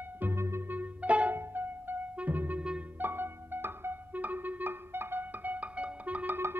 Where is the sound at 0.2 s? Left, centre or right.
Right.